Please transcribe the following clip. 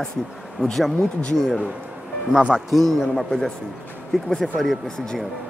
Um dia muito dinheiro, numa vaquinha, numa coisa assim, o que que você faria com esse dinheiro?